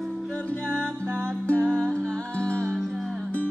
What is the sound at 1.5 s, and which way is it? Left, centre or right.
Music, centre.